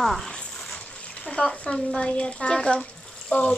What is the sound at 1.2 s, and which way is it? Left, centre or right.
Speech, left.